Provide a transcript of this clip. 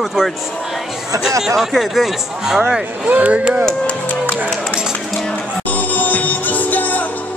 With words. Okay, thanks. All right, here we go.